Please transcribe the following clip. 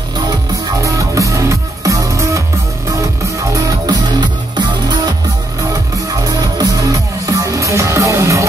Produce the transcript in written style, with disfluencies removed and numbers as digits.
(no speech)